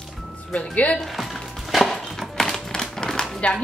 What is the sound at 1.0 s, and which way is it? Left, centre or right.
Speech, centre.